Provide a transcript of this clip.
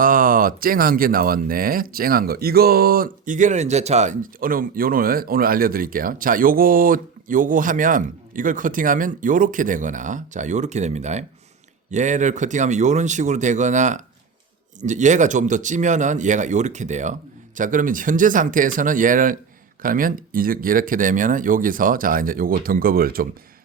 아, 쨍한 게 나왔네. 쨍한 거. 이게는 이제 자, 오늘 알려드릴게요. 자, 요거 하면 이걸 커팅하면 요렇게 되거나, 자, 요렇게 됩니다. 얘를 커팅하면 요런 식으로 되거나, 이제 얘가 좀 더 찌면은 얘가 요렇게 돼요. 자, 그러면 현재 상태에서는 얘를 가면 이제 이렇게 되면은 여기서 자, 이제 요거 등급을 좀.